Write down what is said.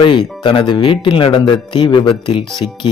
தனது வீட்டில் நடந்த தீ விபத்தில் சிக்கி.